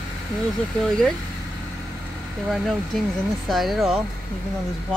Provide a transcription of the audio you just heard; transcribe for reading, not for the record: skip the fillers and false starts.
Wheels look really good. There are no dings on this side at all, even though there's water.